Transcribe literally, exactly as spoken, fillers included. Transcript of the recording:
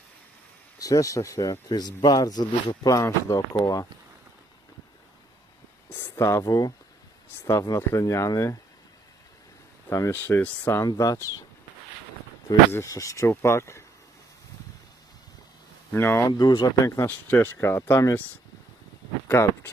Cieszę się, tu jest bardzo dużo planż dookoła stawu. Staw natleniany. Tam jeszcze jest sandacz. Tu jest jeszcze szczupak. No, duża, piękna ścieżka, a tam jest karpczyk.